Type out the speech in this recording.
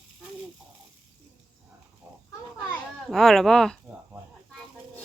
บ่ละบ่